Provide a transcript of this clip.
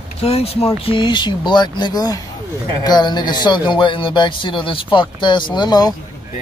Thanks, Marquise, you black nigga. Got a nigga soaking wet in the backseat of this fucked ass limo.